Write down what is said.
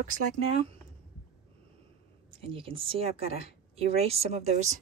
Looks like now. And you can see I've got to erase some of those.